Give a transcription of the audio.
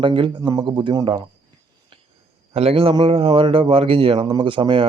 ഉണ്ടെങ്കിൽ നമുക്ക് ബുദ്ധിമുട്ടാണ്. അല്ലെങ്കിൽ നമ്മൾ അവരുടെ ബാർഗെയിൻ ചെയ്യണം. നമുക്ക് സമയം.